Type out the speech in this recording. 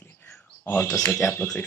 और दूसरे कि आप लोग से।